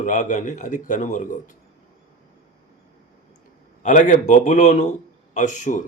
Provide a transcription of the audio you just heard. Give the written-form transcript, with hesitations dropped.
రాగానే అది కనుమరుగవుతుంది. అలాగే బబులోను, అష్షూరు.